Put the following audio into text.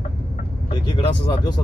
E aqui, graças a Deus, tá